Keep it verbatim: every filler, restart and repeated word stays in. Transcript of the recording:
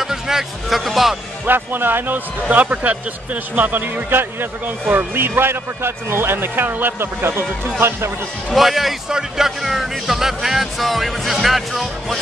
Whatever's next, it's up to Bob. Last one, uh, I noticed the uppercut just finished him off on you. You got, you guys were going for lead right uppercuts and the, and the counter left uppercut. Those are two punches that were just too much. Well, yeah, he started ducking underneath the left hand, so it was just natural. Once